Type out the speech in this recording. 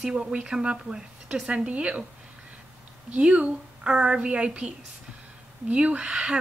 See what we come up with to send to you. You are our VIPs. You have